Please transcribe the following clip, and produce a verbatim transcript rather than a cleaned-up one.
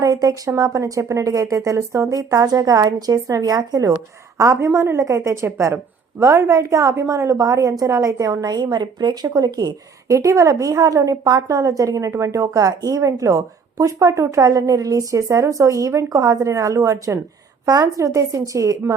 అయితే క్షమాపణ చెప్పినట్టుగా అయితే తెలుస్తోంది. తాజాగా ఆయన చేసిన వ్యాఖ్యలు అభిమానులకైతే చెప్పారు. వరల్డ్ వైడ్ గా అభిమానులు భారీ అంచనాలు అయితే ఉన్నాయి. మరి ప్రేక్షకులకి ఇటీవల బీహార్లోని పాట్నాలో జరిగినటువంటి ఒక ఈవెంట్లో పుష్ప టూ ట్రైలర్ని రిలీజ్ చేశారు. సో ఈవెంట్కు హాజరైన అల్లు అర్జున్ ఫ్యాన్స్ని ఉద్దేశించి.